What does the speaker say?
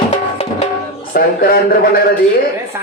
సంక్రాంతి పండుగ అది.